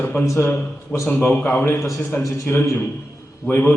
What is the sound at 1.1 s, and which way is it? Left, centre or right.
A man's voice, left.